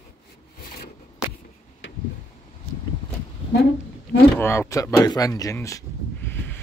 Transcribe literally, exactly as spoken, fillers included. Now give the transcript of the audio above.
Well, I'll take both engines.